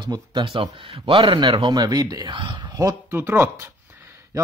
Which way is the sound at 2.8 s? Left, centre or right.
Right.